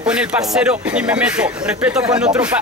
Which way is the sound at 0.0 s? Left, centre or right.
Centre.